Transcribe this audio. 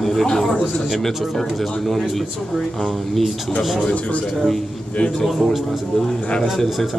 Energy and mental focus as we normally need to. So we take full responsibility. And like I said, at the same time,